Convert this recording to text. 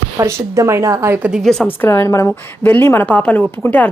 పరిశుద్ధమైన ఆ యొక్క దివ్య సంస్కరణ మనము వెళ్ళి మన పాపాలను ఒప్పుకుంటే.